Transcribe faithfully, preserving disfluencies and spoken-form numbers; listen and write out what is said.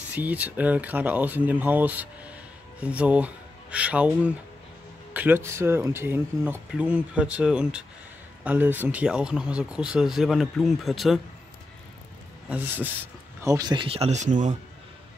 Sieht äh, gerade aus in dem Haus, sind so Schaumklötze und hier hinten noch Blumenpötte und alles und hier auch nochmal so große silberne Blumenpötte. Also es ist hauptsächlich alles nur